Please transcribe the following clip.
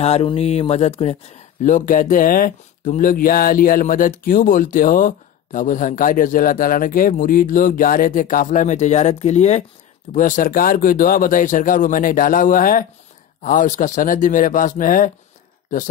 हारूनी मदद को। लोग कहते हैं तुम लोग या अली अल मदद क्यों बोलते हो? तो अबू हंकारी रज़ी अल्लाह तआला के मुरीद लोग जा रहे थे काफिला में तिजारत के लिए, तो पूरा सरकार को दुआ बताई, सरकार वो मैंने डाला हुआ है और उसका सनद भी मेरे पास में है। तो।